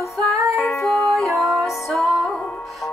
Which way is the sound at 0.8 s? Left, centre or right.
Centre.